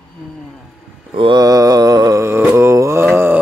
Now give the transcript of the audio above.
Whoa.